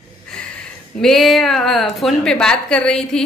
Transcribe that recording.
मैं फोन पे बात कर रही थी।